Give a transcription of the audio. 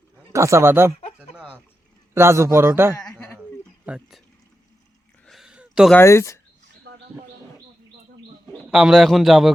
কাঁচা বাদাম, রাজু পরোটা। আচ্ছা, তো গাইজ আমরা এখন যাব।